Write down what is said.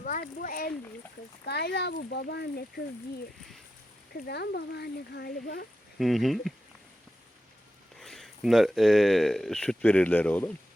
Var bu en büyük kız. Galiba bu babaanne kız değil. Kız ama babaanne galiba. Hı hı. Bunlar süt verirler oğlum.